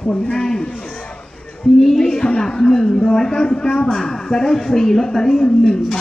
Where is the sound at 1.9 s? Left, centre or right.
Centre.